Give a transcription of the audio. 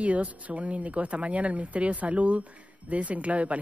Según indicó esta mañana el Ministerio de Salud de ese enclave palestino.